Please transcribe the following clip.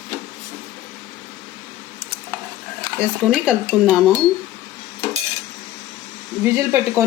వేసుకొని కలుపుకుందాము. విజిల్ పెట్టుకొని.